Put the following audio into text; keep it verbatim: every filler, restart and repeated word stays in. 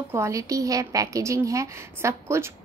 Quality है, packaging है, सब कुछ।